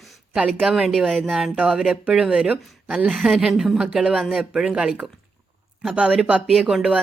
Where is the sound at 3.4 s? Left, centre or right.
Centre.